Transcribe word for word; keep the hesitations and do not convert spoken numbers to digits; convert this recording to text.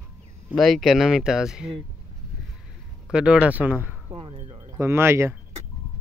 By के नवी ताज़ी कोई डोड़ा सुना, कोई माया।